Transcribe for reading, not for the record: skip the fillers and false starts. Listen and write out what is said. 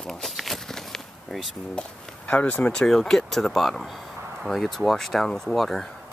Lost. Very smooth. How does the material get to the bottom? Well, it gets washed down with water.